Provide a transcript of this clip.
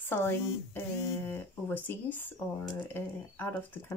Selling overseas or out of the country.